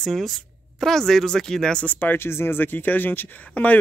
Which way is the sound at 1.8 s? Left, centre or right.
Left.